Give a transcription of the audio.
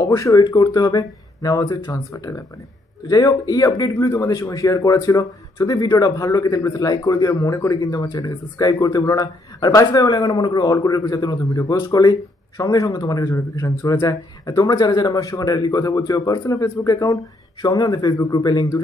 অবশ্যই ওয়েট করতে হবে নওয়াজের ট্রান্সফারটার ব্যাপারে। তো যাই হোক, এই আপডেটগুলি তোমাদের সঙ্গে শেয়ার করা ছিল। যদি ভিডিওটা ভালো লাগে তাহলে লাইক করে দিও, মনে করে কিন্তু আমার চ্যানেলকে সাবস্ক্রাইব করতে ভুলো না। আর পাশে থাকা বেল আইকনে মনে করে অল করে রেখো, যাতে নতুন ভিডিও পোস্ট করলেই সঙ্গে সঙ্গে তোমাদের কাছে নোটিফিকেশন চলে যায়। আর তোমরা যারা যারা আমার সঙ্গে ডাইরেক্টলি কথা বলছো, personal Facebook account সঙ্গে আমাদের ফেসবুক গ্রুপের লিঙ্ক দুটো।